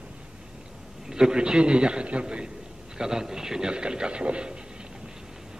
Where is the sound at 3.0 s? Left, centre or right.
Centre.